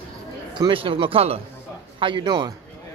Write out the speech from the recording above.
Commissioner McCullough, how you doing?